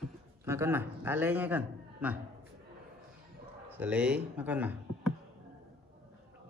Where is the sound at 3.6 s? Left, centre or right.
Centre.